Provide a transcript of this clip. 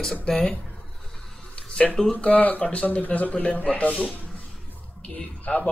देख सकते हैं। सेट 2 का कंडीशन देखने से पहले मैं बता दूं कि आप।